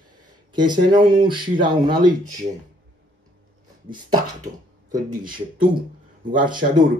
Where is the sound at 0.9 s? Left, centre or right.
Right.